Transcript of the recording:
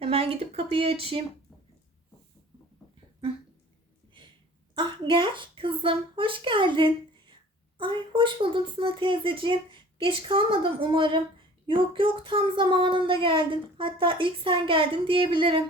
Hemen gidip kapıyı açayım. Ah gel kızım, hoş geldin. Ay hoş buldum Suna teyzeciğim. Geç kalmadım umarım. Yok yok, tam zamanında geldin. Hatta ilk sen geldin diyebilirim.